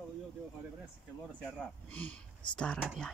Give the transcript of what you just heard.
Io devo fare presto che loro si arrabbiano. Sta arrabbiando.